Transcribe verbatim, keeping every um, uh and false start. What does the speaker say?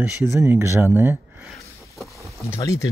Siedzenie grzane. I dwa litry.